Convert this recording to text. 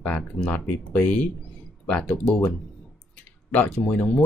បាទកំណត់ពី2បាទទៅ4ដកជាមួយនឹង